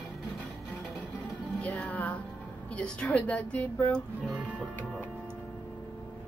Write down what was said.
Yeah. You destroyed that dude, bro. Yeah, we fucked him up.